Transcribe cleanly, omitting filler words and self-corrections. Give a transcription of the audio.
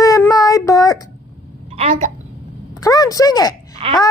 In my book. Come on, sing it.